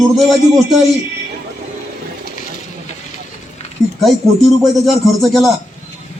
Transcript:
दुर्दैवाची गोष्ट आहे की काही कोटी रुपये त्याच्यावर खर्च केला.